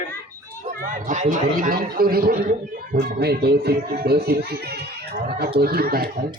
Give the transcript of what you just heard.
ครับคุณผมยินน้องตู้นี้ทุ่มให้เบอร์10เบอร์10เอาละครับเบอร์28ของ